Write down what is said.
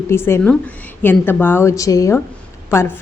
కుట్టేసాను. ఎంత బాగా వచ్చాయో. పర్ఫెక్ట్.